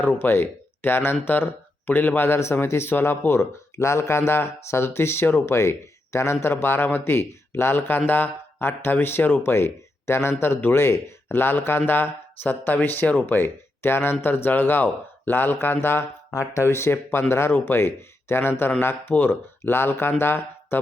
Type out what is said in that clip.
रुपये. त्यानंतर पुढील बाजार समिती सोलापूर, लाल कांदा 3700 रुपये. त्यानंतर बारामती, लाल कांदा 2800 रुपये. त्यानंतर धुळे, लाल कांदा 2700 रुपये. त्यानंतर जळगाव, लाल कांदा 2815 रुपये. त्यानंतर नागपूर, लाल कांदा.